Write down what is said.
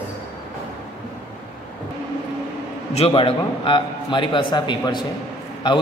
જો બાળકો, આ મારી પાસે આ પેપર છે. આવું.